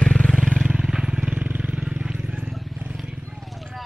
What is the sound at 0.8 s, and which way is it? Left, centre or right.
Vehicle, centre.